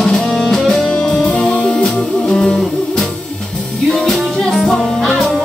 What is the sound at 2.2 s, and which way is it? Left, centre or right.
Music, centre.